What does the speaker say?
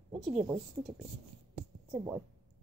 It's a good boy. It's a boy. It's a boy.